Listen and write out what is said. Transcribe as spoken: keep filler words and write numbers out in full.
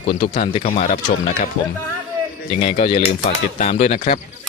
คุณทุกท่านที่เข้ามารับชมนะครับผม ยังไงก็อย่าลืมฝากติดตามด้วยนะครับ